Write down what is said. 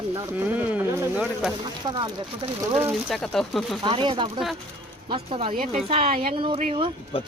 ನೋಡ್ರಿಪ್ಪ. ಮಸ್ತ್ ಅದಾವಲ್ವೇ ಕುದುರೆ? ಕುದುರೆ ಮಿಂಚಾಕತ್ತಾವ. ಭಾರಿ ಅದಾವ ಬಿಡು, ಮಸ್ತ್ ಅದಾವ. ಏ ಕೈಸಾ ಹೆಂಗ್ ನೂರು ಇವು?